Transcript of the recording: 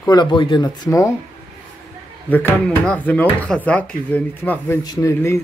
כל הבוידן עצמו, וכאן מונח, זה מאוד חזק כי זה נתמך בין שני.